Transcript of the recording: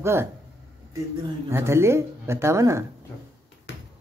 का? 3 दिन। हाँ, तल्ली बत्ता बना।